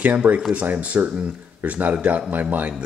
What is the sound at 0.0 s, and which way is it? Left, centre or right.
Speech, right.